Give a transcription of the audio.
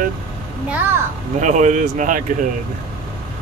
No. No, it is not good.